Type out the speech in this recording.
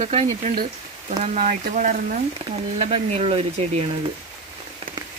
കഴിഞ്ഞിട്ടുണ്ട്. അപ്പോൾ നന്നായിട്ട് വളർന്ന് നല്ല ഭംഗിയുള്ള ഒരു ചെടിയാണിത്.